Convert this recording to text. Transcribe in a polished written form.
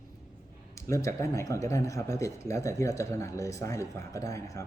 เริ่มจากด้านไหนก่อนก็ได้นะครับ แล้วแต่ที่เราจะถนัดเลยซ้ายหรือขวาก็ได้นะครับ